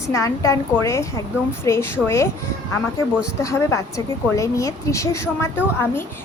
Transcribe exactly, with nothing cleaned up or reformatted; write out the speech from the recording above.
স্নান টান করে একদম ফ্রেশ হয়ে আমাকে বসতে হবে বাচ্চাকে কোলে নিয়ে। ত্রিশের সময়তেও আমি।